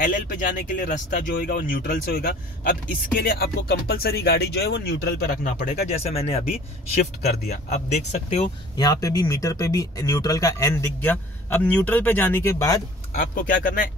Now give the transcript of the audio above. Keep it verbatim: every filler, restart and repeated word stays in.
L L पे जाने के लिए रास्ता जो होगा वो न्यूट्रल से होगा। अब इसके लिए आपको कंपलसरी गाड़ी जो है वो न्यूट्रल पे रखना पड़ेगा, जैसे मैंने अभी शिफ्ट कर दिया। आप देख सकते हो यहाँ पे भी मीटर पे भी न्यूट्रल का एन दिख गया। अब न्यूट्रल पे जाने के बाद आपको क्या करना है,